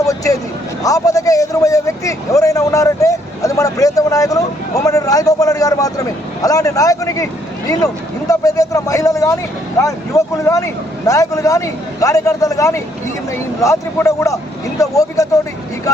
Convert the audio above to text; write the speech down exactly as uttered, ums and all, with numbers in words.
వచ్చేది. ఆపదకే ఎదురుపోయే వ్యక్తి ఎవరైనా ఉన్నారంటే అది మన ప్రియతమ నాయకులు కోమటిరెడ్డి రాజగోపాల్ రెడ్డి గారు మాత్రమే. అలాంటి నాయకునికి వీళ్ళు ఇంత పెద్ద ఎత్తున మహిళలు కానీ, యువకులు కానీ, నాయకులు కానీ, కార్యకర్తలు కానీ ఈ ఈ రాత్రిపూట కూడా ఇంత ఓపికతోటి ఈ.